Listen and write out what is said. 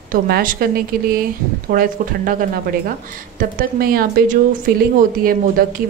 तो मैश करने के लिए थोड़ा इसको ठंडा करना पड़ेगा। तब तक मैं यहाँ पे जो फिलिंग होती है मोदक की,